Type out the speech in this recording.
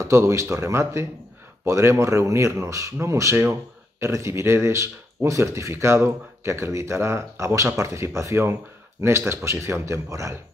Todo isto remate, poderemos reunirnos no museo e recibiredes un certificado que acreditará a vosa participación nesta exposición temporal.